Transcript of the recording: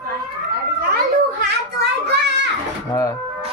ચાલુ 7 વાગ્યા. હા.